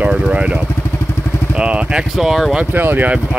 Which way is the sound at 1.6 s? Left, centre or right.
Centre.